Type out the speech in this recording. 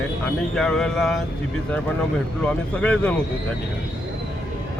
आम्ही ज्या वेळेला CP साहेबांना भेटलो, आम्ही सगळेजण होतो त्या ठिकाणी.